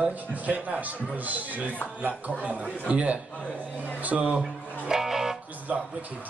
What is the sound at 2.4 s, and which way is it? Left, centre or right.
Speech, right.